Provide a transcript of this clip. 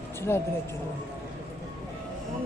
Ce l'ha diretto.